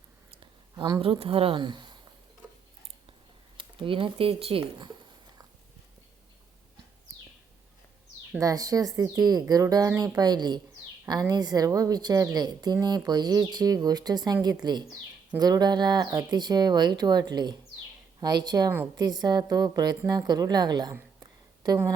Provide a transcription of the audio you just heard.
अमृतहरण. विनतेची दास्यस्थिती गरुडाने पाहिली आणि सर्व विचारले. तिने पैजेची गोष्ट सांगितली. गरुडाला अतिशय वाईट वाटले. आईच्या मुक्तीचा तो प्रयत्न करू लागला. तो.